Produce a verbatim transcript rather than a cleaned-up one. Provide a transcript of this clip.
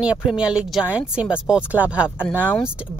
Premier League giant Simba Sports Club have announced.